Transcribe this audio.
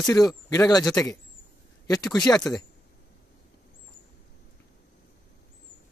ಹಸಿರು ಗಿಡಗಳ ಜೊತೆಗೆ ಎಷ್ಟು ಖುಷಿ ಆಗ್ತದೆ.